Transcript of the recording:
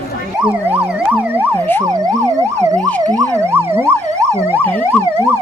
উপনয়ন, অন্নপ্রাশন, গৃহপ্রবেশ, গৃহারম্ভ কোনোটাই কিন্তু।